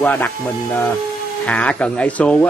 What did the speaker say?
Qua đặt mình hạ cần ISO á.